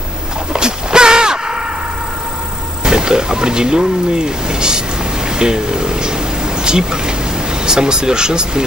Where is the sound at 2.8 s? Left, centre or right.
Right.